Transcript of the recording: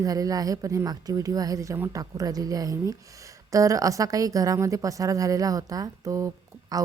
झालेला आहे, पण हे मागचे व्हिडिओ आहे, त्याच्यामुळे टाकून राहिलेली आहे मी. तर असा काही घरामध्ये पसारा झालेला होता तो.